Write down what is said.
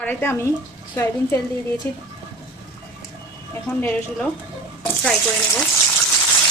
কড়াইতে আমি সয়াবিন তেল দিয়ে দিয়েছি। এখন ঢেঁড়সগুলো ফ্রাই করে নেব।